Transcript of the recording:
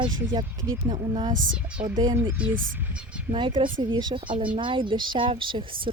Як квітне у нас один із найкрасивіших, але найдешевших.